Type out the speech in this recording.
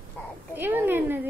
இவங்க என்னது?